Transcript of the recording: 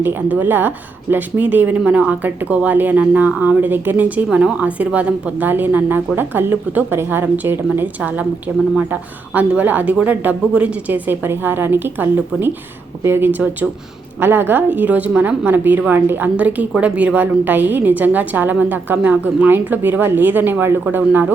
అందువల్ల లక్ష్మీదేవిని మనం ఆకట్టుకోవాలి అని అన్నా, ఆవిడ దగ్గర నుంచి మనం ఆశీర్వాదం పొందాలి అని అన్నా కూడా కల్లుప్పుతో పరిహారం చేయడం అనేది చాలా ముఖ్యమన్నమాట. అందువల్ల అది కూడా డబ్బు గురించి చేసే పరిహారానికి కల్లుప్పుని ఉపయోగించవచ్చు. అలాగా ఈరోజు మనం మన బీరువా అండి, అందరికీ కూడా బీరువాలు ఉంటాయి. నిజంగా చాలామంది అక్క మా ఇంట్లో బీరువా లేదనే వాళ్ళు కూడా ఉన్నారు.